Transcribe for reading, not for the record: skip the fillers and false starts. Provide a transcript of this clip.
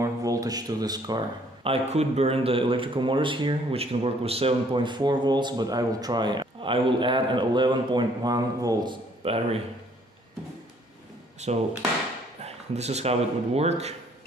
Voltage to this car. I could burn the electrical motors here, which can work with 7.4 volts, but I will try. I will add an 11.1 volt battery. So this is how it would work.